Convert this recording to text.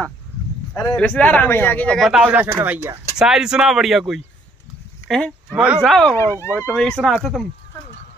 अरे रिश्तेदार आ गए। भैया की जगह बताओ जा। छोटा भैया। शायरी सुना बढ़िया कोई। हैं? भाई साहब, तुम एक सुना था तुम।